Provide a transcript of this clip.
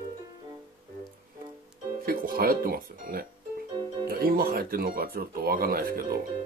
結構流行ってますよね。いや、今流行ってるのかちょっとわかんないですけど。